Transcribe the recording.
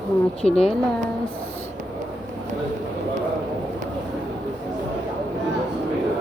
Mga tsinelas.